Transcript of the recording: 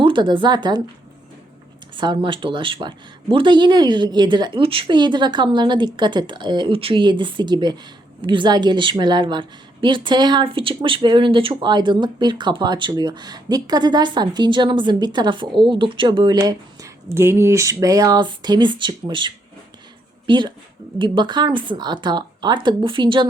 Burada da zaten sarmaş dolaş var. Burada yine 7, 3 ve 7 rakamlarına dikkat et. 3'ü 7'si gibi güzel gelişmeler var. Bir T harfi çıkmış ve önünde çok aydınlık bir kapı açılıyor. Dikkat edersen fincanımızın bir tarafı oldukça böyle geniş, beyaz, temiz çıkmış. Bir bakar mısın ata? Artık bu fincan